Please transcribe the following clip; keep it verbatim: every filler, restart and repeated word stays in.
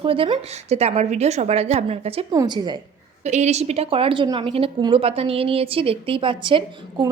করে দেবেন, যাতে আমার ভিডিও সবার আগে আপনার কাছে পৌঁছে যায়। তো এই রেসিপিটা করার জন্য আমি এখানে কুমড়ো পাতা নিয়ে নিয়েছি, দেখতেই পাচ্ছেন। কুমড়ো।